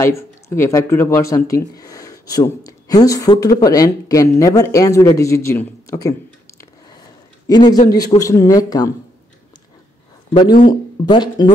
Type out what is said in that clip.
5, okay, 5 to the power something. So hence 4 to the power n can never end with a digit 0. Okay, in exam this question may come, but not.